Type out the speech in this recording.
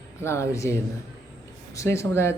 അതാണ് അവർ ചെയ്യുന്നത്. മുസ്ലിം സമുദായത്തിൽ.